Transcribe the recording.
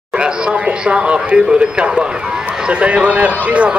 À 100% en fibre de carbone. Cet aéronef innovant.